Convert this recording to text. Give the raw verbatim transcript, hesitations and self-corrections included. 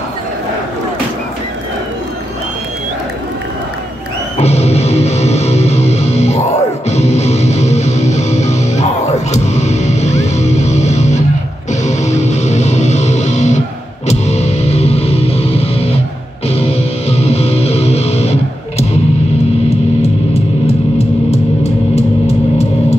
(no speech)